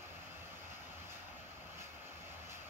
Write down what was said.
(no speech)